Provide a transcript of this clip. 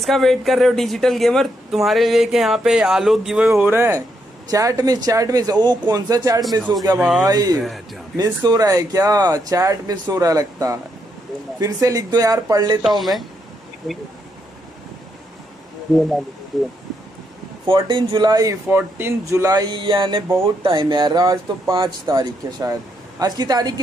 इसका वेट कर रहे हो डिजिटल गेमर? तुम्हारे लिए के यहाँ पे आलोक गिव अवे हो रहा है। चैट में ओ कौन सा चैट मिस हो गया भाई? मिस हो रहा है क्या? चैट मिस हो रहा है लगता है। फिर से लिख दो यार, पढ़ लेता हूँ मैं। 14 जुलाई, 14 जुलाई यानी बहुत टाइम है यार। आज तो 5 तारीख है शायद। आज की तारीख।